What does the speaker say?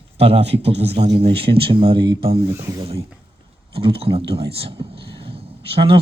Parafii pod wezwaniem Najświętszej Maryi Panny Królowej w Gródku nad Dunajcem. Szanowni